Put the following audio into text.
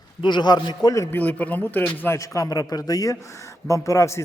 Дуже гарний колір, білий перламутр, я не знаю, чи камера передає. Бампера всі.